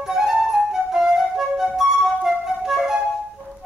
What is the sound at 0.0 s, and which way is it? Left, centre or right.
Flute, centre.